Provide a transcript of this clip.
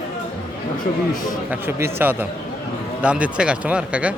120। 120 চাওয়া দাম। দাম দিচ্ছে কাস্টমার কাকা?